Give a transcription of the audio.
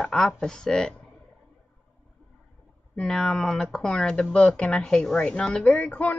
Opposite. Now I'm on the corner of the book, and I hate writing on the very corner.